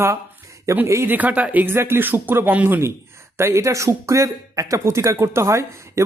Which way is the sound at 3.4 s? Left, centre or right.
Right.